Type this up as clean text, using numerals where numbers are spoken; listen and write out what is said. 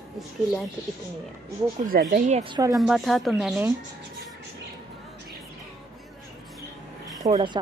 इसकी लेंथ इतनी है। वो कुछ ज़्यादा ही एक्स्ट्रा लंबा था तो मैंने थोड़ा सा।